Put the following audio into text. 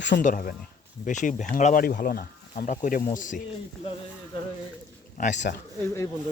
সুন্দর হবে না, বেশি ভ্যাংড়া বাড়ি ভালো না, আমরা করে মরছি। আচ্ছা। এই।